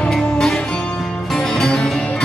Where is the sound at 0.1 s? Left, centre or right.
Centre.